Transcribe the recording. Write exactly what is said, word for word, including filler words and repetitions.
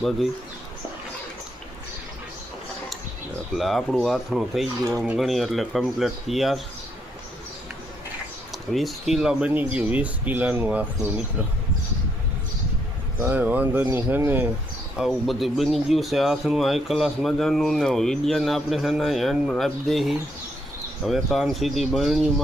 બધું. એટલે આપણું આથણું થઈ ગયું આમ ગણી એટલે કમ્પ્લીટ તૈયાર. વીસ કિલો બની ગયું, વીસ કિલાનું આથણું મિત્ર. કાંઈ વાંધો નહીં હે ને, આવું બધું બની ગયું છે આથણું હાઈ ક્લાસ મજાનું. ને વિડીયાને આપણે હે ને એન્ડ આપી દઈ. હવે તો આમ સીધી બરણી.